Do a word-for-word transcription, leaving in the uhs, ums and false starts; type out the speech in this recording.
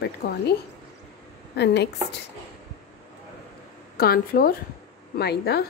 పెట్టుకోవాలి. And next cornflour, maida.